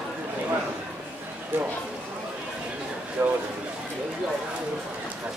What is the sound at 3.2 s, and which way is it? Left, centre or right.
Speech, right.